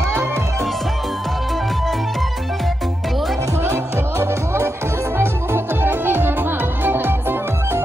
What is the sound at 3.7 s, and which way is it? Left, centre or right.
Music, right.